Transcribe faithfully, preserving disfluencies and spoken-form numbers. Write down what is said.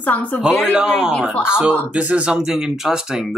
Song. So Hold very, very beautiful on. So album. this is something interesting.